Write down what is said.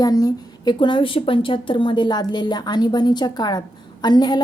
यांनी 1975मध्ये लादलेल्या आणीबाणीच्या काळात अन्यायाला.